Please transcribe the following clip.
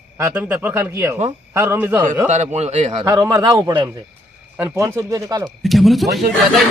હા, તમે તાર પરખાન કી આવો. હો? હારું, અમે જાઓ હો. તારે પોણી એ હારું. હારું, અમારે જાવું પડે એમ છે. અને 500 રૂપિયા તો કાલો. 500 રૂપિયા.